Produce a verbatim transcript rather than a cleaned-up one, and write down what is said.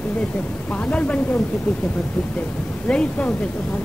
जैसे पागल बन के उनके पीछे पर फिरते, रईस होते तो।